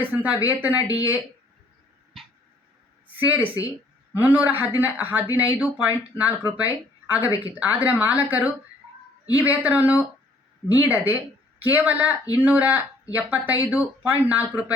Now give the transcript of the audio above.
ವೇತನ DA ಸೇರಿಸಿ 315.4 ರೂಪಾಯಿ ಆಗಬೇಕಿತ್ತು. ಆದರೆ ಮಾಲಕರು ಈ ವೇತನವನ್ನು ನೀಡದೆ ಕೇವಲ 275.4 ರೂಪಾಯಿ.